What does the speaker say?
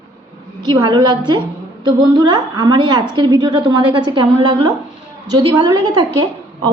কি ভালো লাগছে। তো বন্ধুরা, আমার এই আজকের ভিডিওটা তোমাদের কাছে কেমন লাগলো? যদি ভালো লেগে থাকে।